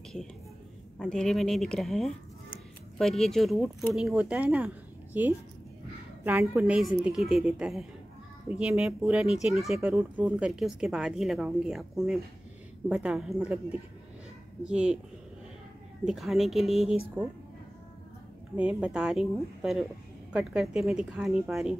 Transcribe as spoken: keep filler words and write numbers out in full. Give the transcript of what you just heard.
देखिए अंधेरे में नहीं दिख रहा है, पर ये जो रूट प्रूनिंग होता है ना, ये प्लांट को नई ज़िंदगी दे देता है। तो ये मैं पूरा नीचे नीचे का रूट प्रून करके उसके बाद ही लगाऊंगी। आपको मैं बता मतलब ये दिखाने के लिए ही इसको मैं बता रही हूँ, पर कट करते मैं दिखा नहीं पा रही हूँ।